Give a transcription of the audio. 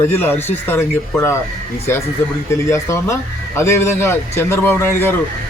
ప్రజలు హర్షిస్తారని చెప్పి కూడా ఈ శాసనసభ్యుడికి తెలియజేస్తా ఉన్నా. అదేవిధంగా చంద్రబాబు నాయుడు గారు